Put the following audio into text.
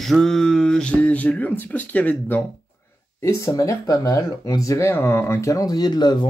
J'ai lu un petit peu ce qu'il y avait dedans. Et ça m'a l'air pas mal. On dirait un calendrier de l'Avent.